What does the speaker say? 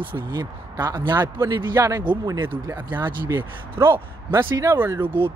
ဆိုရင်ဒါအများပင်နယ်တီရတိုင်းဂိုးမဝင်တဲ့သူတွေလည်းအများကြီးပဲ။ဆိုတော့မက်ဆီနဲ့ရိုနယ်ဒိုကို